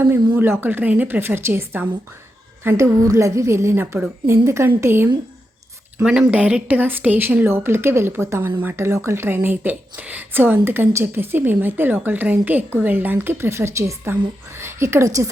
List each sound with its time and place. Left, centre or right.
0.0 s a woman's voice: right
1.2 s a woman's voice: right
2.8 s a woman's voice: right
6.0 s speech: centre; by 7.3 s right
7.4 s a woman's voice: right
14.6 s a sound: right
15.0 s a woman's voice: right